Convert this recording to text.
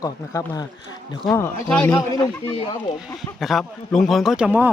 กอกนะครับมา เดี๋ยวก็ ไม่ใช่ครับอันนี้ลุงกีครับผม นะครับลุงพลก็จะมอบ